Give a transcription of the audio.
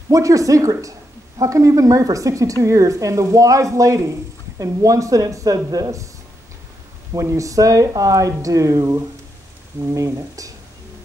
What's your secret? How come you've been married for 62 years? And the wise lady in one sentence said this: when you say I do, mean it.